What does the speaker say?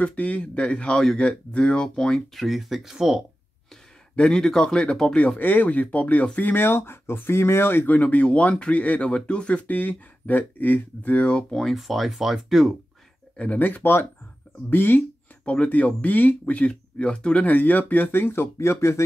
250, that is how you get 0.364. Then you need to calculate the probability of A, which is probability of female. So female is going to be 138 over 250, that is 0.552. And the next part, B, probability of B, which is your student has ear piercing. So ear piercing